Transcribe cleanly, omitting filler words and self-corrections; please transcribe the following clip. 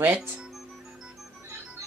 It.